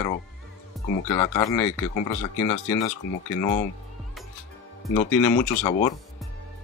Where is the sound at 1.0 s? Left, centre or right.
Centre.